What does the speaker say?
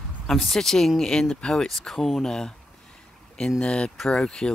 I'm sitting in the Poet's Corner in the parochial